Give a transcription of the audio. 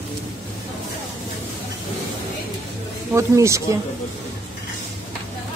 Вот мишки.